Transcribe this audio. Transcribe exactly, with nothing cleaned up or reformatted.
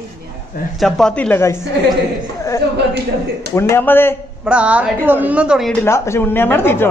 ചപ്പാത്തി ഇല്ല ഗൈസ്. ഉണ്ണിയമ്മ ദേ ഇവിടെ ആർക്കും ഒന്നും തുടങ്ങിയിട്ടില്ല, പക്ഷെ ഉണ്ണിയമ്മയുടെ തീറ്റ.